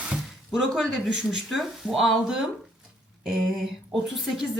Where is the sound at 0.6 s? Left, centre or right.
Centre.